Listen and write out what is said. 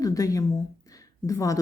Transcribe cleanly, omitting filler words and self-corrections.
Додаємо 2.